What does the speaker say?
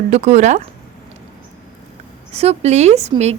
గుడ్డు కూర. So please మీకు.